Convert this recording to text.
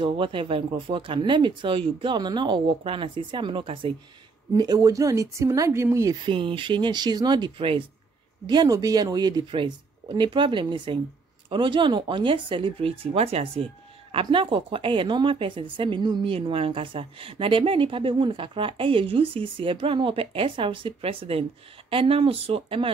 Or whatever nkurɔfoɔ ka no, let me tell you, girl no na ɔwɔ koraa na sisi ame no kasa yi ne ɛwɔ gyina ne tim n'adwene mu yɛ fii hwɛ nyɛ. She is not depressed. Deɛ na obi yɛ na ɔyɛ depressed, ne problem ne sɛn? Ɔno gyina no ɔnyɛ celebrity, wate aseɛ? Abena Korkor ɛyɛ normal person te sɛ menu mmienu ankasa. Na deɛ ɛbɛn nipa bɛhu no kakra ɛyɛ UCC ɛberɛ a na ɔpɛ SRC president ɛnam so ɛma.